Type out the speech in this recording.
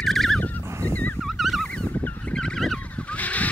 (no speech)